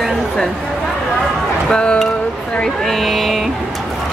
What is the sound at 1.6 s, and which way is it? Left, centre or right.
Speech, centre.